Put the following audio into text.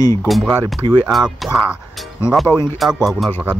Gombwa ripwiwe aqua. Mungapa Winky aqua, hakuna zvakadaro.